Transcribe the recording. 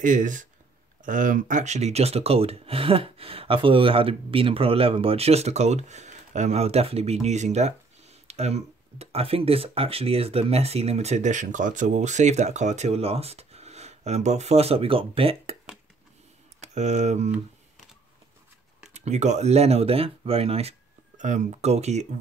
Is actually just a code. I thought it had been in Pro 11, but it's just a code. I'll definitely be using that. I think this actually is the Messi limited edition card, so we'll save that card till last. But first up, we got Beck. We got Leno there, very nice. Goalkeeper.